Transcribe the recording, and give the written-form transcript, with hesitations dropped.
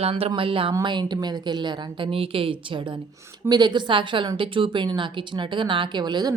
అందరూ మళ్ళీ ఆ అమ్మాయి ఇంటి మీదకి వెళ్ళారంట, నీకే ఇచ్చాడు అని. మీ దగ్గర సాక్ష్యాలు ఉంటే చూపిండి, నాకు ఇచ్చినట్టుగా నాకు ఇవ్వలేదు.